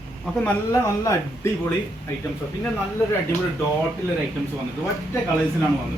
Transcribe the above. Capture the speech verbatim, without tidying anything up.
ഒക്കെ നല്ല നല്ല അടിപൊളി ഐറ്റംസ്. പിന്നെ നല്ലൊരു അടിപൊളി ഡോട്ടിലൊരു ഐറ്റംസ് വന്നിട്ട് ഒറ്റ കളേഴ്സിലാണ് വന്നത്.